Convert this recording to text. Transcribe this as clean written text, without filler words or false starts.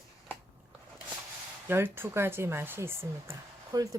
12가지 맛이 있습니다. 콜드.